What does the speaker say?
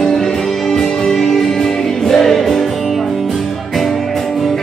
Easy.